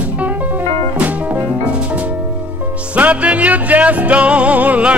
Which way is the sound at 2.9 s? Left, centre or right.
Right.